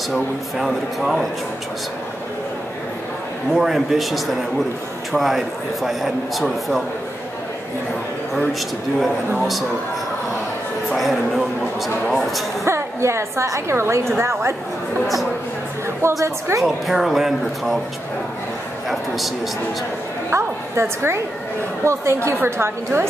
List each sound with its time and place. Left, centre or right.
0.1 s speech: centre
3.5 s speech: centre
9.4 s speech: centre
11.0 s speech: centre
12.6 s a woman's voice: right
16.0 s a woman's voice: right
16.6 s speech: centre
18.9 s a sound: centre
20.2 s a sound: right
21.8 s a woman's voice: right